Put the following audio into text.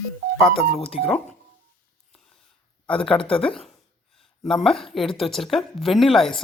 பாத்திரத்தில் ஊற்றிக்கிறோம். அதுக்கு அடுத்தது நம்ம எடுத்து வச்சுருக்க வெண்ணிலா.